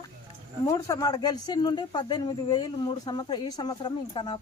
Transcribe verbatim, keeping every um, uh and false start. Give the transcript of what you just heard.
మూడు సంవత్సరం గెలిచిన నుండి పద్దెనిమిది వేలు మూడు సంవత్సరం, ఈ సంవత్సరం ఇంకా నాకు.